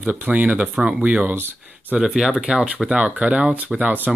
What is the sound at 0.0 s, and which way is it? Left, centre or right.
Speech, right.